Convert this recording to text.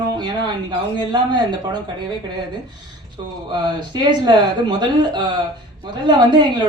ஏன்னா இன்னைக்கு அவங்க இல்லாமல் இந்த படம் கிடையவே கிடையாது. ஸோ ஸ்டேஜில் அது முதல்ல வந்து எங்களோட.